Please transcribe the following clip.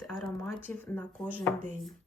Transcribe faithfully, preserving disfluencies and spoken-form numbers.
Ароматів на кожен день.